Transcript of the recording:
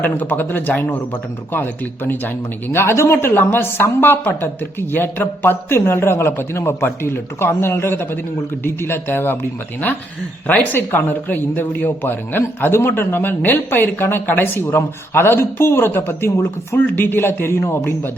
பட்டனுக்கு பக்கத்தில் ஜாயின் ஒரு பட்டன் இருக்கும், அதை கிளிக் பண்ணி ஜாயின் பண்ணிக்கோங்க. அது மட்டும் இல்லாமல் சம்பா பட்டத்திற்கு ஏற்ற 10 நெல் ரகங்களை பற்றி நம்ம பட்டியலிட்டிருக்கோம். அந்த நெல் ரகத்தை பற்றி உங்களுக்கு டீட்டெயிலாக தேவை அப்படின்னு பார்த்தீங்கன்னா right side corner இருக்கிற இந்த வீடியோ பாருங்க. அது மட்டும் இல்லாமல் நெல் பயிருக்கான கடைசி உரம், அதாவது பூ உரத்தை பற்றி உங்களுக்கு ஃபுல் டீட்டெயிலாக தெரியணும் அப்படின்னு.